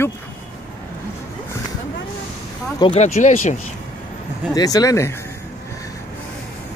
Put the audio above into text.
Congratulations. Τι έτσι λένε.